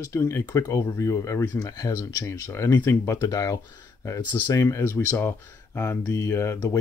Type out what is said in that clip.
Just doing a quick overview of everything that hasn't changed. So anything but the dial. It's the same as we saw on the